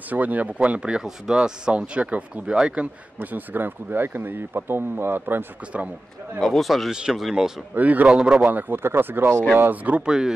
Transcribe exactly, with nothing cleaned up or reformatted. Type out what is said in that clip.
Сегодня я буквально приехал сюда с саундчека в клубе Icon. Мы сегодня сыграем в клубе Icon и потом отправимся в Кострому. А в Лос-Анджелесе чем занимался? Играл на барабанах. Вот как раз играл С кем? с группой.